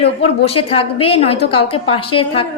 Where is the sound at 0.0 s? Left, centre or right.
Left.